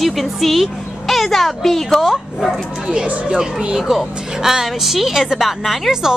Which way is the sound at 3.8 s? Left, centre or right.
Centre.